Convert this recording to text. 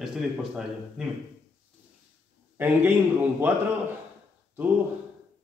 Estoy dispuesto a ello. Dime. En Game Room 4, tú.